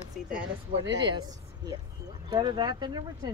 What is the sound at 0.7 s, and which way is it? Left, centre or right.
Speech, right.